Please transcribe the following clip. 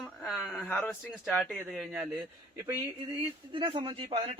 harvesting start ചെയ്ത് കഴിഞ്ഞാൽ ഇപ്പൊ ഇതിനെ സംബന്ധിച്ച് ഈ 18